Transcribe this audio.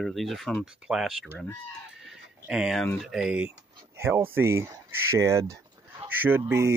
These are from Plasterin. And a healthy shed should be